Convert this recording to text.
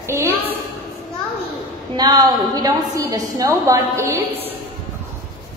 It's snowy. No, we don't see the snow, but it's.